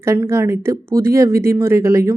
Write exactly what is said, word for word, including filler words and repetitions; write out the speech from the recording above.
கண்காணித்து புதிய விதிமுறைகளையும்.